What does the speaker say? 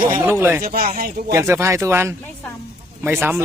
หอมลูกเลย เสื้อผ้าให้ทุกวัน เปลี่ยนเสื้อผ้าให้ทุกวัน ไม่ซ้ำ ไม่ซ้ำ